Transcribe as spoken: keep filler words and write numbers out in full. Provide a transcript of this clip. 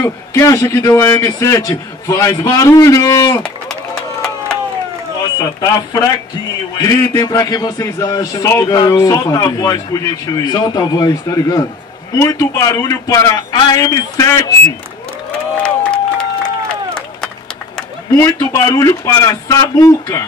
Quem acha que deu A M sete? Faz barulho! Nossa, tá fraquinho, hein? Gritem pra quem vocês acham solta, que ganhou, família. Solta A voz, por gentileza. Solta a voz, tá ligado? Muito barulho para A M sete. Muito barulho para Samuca.